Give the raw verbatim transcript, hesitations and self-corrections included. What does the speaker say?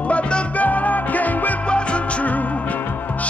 But the girl I came with wasn't true.